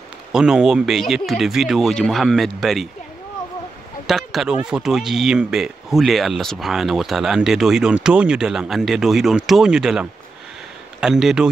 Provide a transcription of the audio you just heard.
Onon wonɓe e ƴettude vidéoji Mohammed Bari, takka ɗon fotooji yimɓe, hulee Allah subhanahu wa taala. Anndee dow hiɗon tooñude lan, anndee dow hiɗon tooñude lan, anndee dow.